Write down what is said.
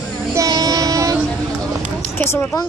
Then, okay, so we're going.